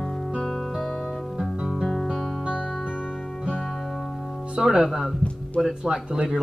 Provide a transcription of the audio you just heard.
Sort of what it's like to live your